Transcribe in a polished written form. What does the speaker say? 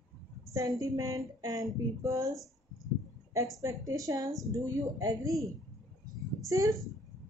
sentiment and people's expectations. Do you agree? सिर्फ।